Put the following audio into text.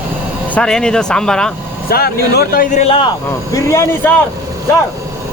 Sir, ಏನಿದು ಸಾಂಬಾರಾ? Sir, ನೀವು ನೋಡ್ತಾ ಇದ್ದೀರಲ್ಲ, ಬಿರಿಯಾನಿ ಸರ್. ಸರ್.